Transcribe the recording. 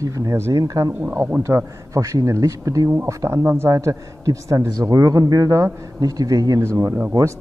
Her sehen kann und auch unter verschiedenen Lichtbedingungen. Auf der anderen Seite gibt es dann diese Röhrenbilder, nicht, die wir hier in diesem